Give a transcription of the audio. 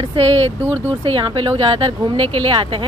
से दूर दूर से यहाँ पे लोग ज़्यादातर घूमने के लिए आते हैं।